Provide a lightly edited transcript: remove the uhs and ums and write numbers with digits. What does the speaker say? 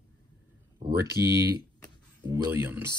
Ricky Williams.